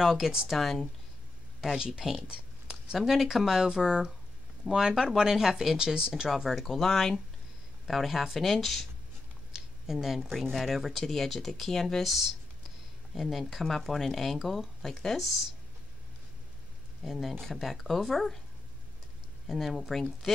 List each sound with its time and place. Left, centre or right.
0.0 s speech: centre
0.5 s speech: centre
1.9 s speech: centre
6.2 s speech: centre
6.7 s speech: centre
7.8 s speech: centre
9.5 s a sound: centre
10.3 s speech: centre
10.6 s speech: centre
12.0 s speech: centre
14.8 s speech: centre
15.1 s speech: centre
17.0 s speech: centre
19.4 s speech: centre